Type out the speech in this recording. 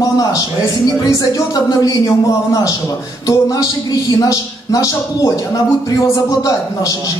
Нашего. Если не произойдет обновление ума нашего, то наши грехи, наша плоть, она будет превозобладать в нашей жизни.